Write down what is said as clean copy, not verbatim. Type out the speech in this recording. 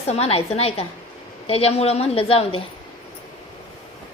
म्हणायचं नाही का? त्याच्यामुळं म्हणलं जाऊन द्या.